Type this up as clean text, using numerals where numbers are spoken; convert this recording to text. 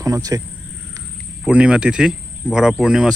এখন হচ্ছে পূর্ণিমা তিথি, ভরা পূর্ণিমা।